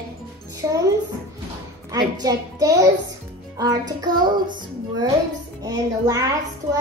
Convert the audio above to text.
Adjectives, articles, words, and the last one.